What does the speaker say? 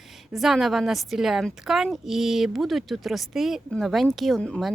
Заново настеляємо ткань, і будуть тут рости новенькі у мене.